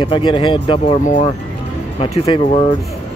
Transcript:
If I get ahead double or more, my two favorite words.